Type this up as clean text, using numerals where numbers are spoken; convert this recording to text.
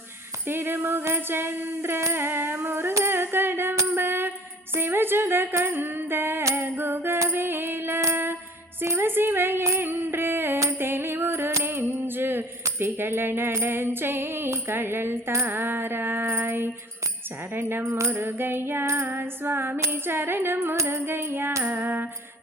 திருமுகச்சந்திர முருக கடம்ப சிவசுத கந்த குகவேல சிவ சிவ என்று தெளிவுறு நெஞ்சு திகழ நடஞ்சை கழல் தாராய். சரணம் முருகையா சுவாமி சரணம் முருகையா.